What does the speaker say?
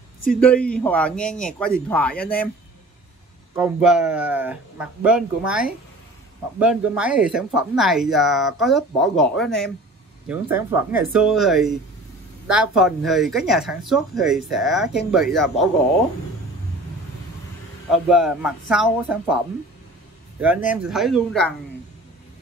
CD hoặc là nghe nhạc qua điện thoại nha anh em. Còn về mặt bên của máy, thì sản phẩm này là có lớp vỏ gỗ anh em. Những sản phẩm ngày xưa thì đa phần thì các nhà sản xuất thì sẽ trang bị là vỏ gỗ. Về mặt sau của sản phẩm thì anh em sẽ thấy luôn rằng.